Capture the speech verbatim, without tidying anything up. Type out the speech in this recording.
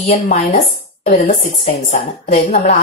N minus വരുന്ന six times ആണ്. അതായത് നമ്മൾ.